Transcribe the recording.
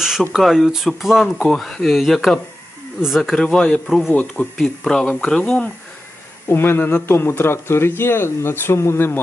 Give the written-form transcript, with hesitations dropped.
Шукаю цю планку, яка закриває проводку під правим крилом. У мене на тому тракторі є, на цьому нема.